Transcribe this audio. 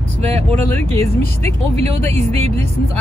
Ve oraları gezmiştik. O vlogu da izleyebilirsiniz.